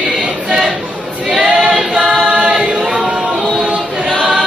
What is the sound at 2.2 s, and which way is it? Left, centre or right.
Choir, right.